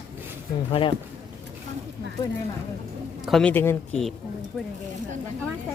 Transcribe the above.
พอแล้ว เปิ้นให้มาเลย เขามีแต่เงินกีบ เปิ้นให้แก เอามา